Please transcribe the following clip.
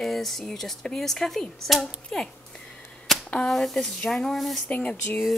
Is you just abuse caffeine. So, yay. This ginormous thing of juice.